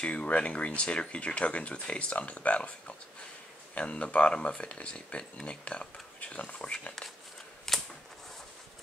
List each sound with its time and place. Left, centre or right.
0.0 s speech: left
6.1 s speech: left
7.7 s typewriter: centre